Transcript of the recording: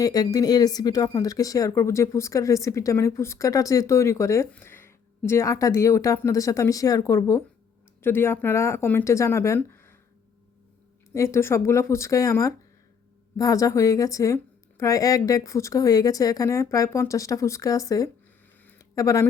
একদিন এই রেসিপিটা আপনাদেরকে শেয়ার করব, যে ফুচকার রেসিপিটা, মানে ফুচকাটা যে তৈরি করে যে আটা দিয়ে, ওটা আপনাদের সাথে আমি শেয়ার করব, যদি আপনারা কমেন্টে জানাবেন। এই তো সবগুলো ফুচকাই আমার ভাজা হয়ে গেছে, প্রায় এক ডেক ফুচকা হয়ে গেছে। এখানে প্রায় 50টা ফুচকা আছে। এবার আমি